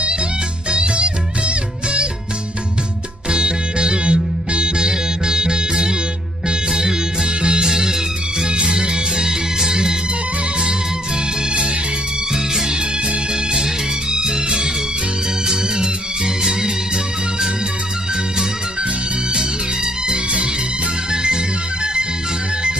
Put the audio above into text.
(no speech)